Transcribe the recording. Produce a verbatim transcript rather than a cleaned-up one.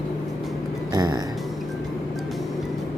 อ่า